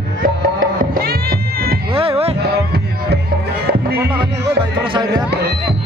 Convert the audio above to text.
ओए ओए, भाई थोड़ा साइड यार।